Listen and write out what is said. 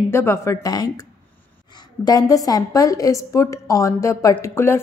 In the buffer tank. Then the sample is put on the particular